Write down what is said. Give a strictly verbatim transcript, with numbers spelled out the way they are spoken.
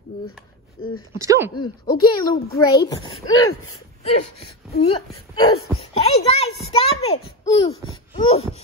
Let's go. Okay, little grape. Hey guys, stop it!